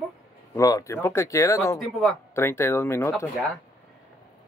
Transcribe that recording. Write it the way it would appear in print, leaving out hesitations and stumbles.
No, el tiempo que quieras, ¿no? ¿Cuánto tiempo va? 32 minutos. No, pues ya.